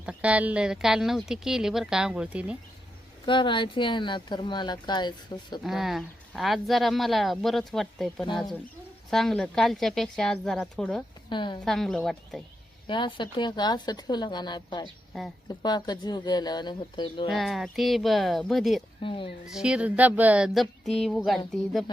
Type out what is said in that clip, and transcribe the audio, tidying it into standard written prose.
आता काल काल नव्हती केली बरं का आंघोळ तिने. करायची आहे ना, तर मला काय सुचत नाही. हा, आज जरा मला बरंच वाटतंय, पण अजून चांगलं कालच्या पेक्षा आज जरा थोडं चांगलं वाटतंय. हे असं ठेवलं का नाही पाय, ते पाक जीव गेला आणि होतोय लोळा. हा, ती बधीर शिर दबती उगाडती.